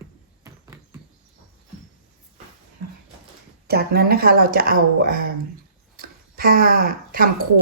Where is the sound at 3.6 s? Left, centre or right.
Right.